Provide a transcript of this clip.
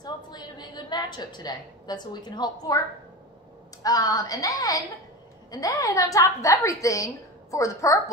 So hopefully it'll be a good matchup today. That's what we can hope for. And then on top of everything, for the purple,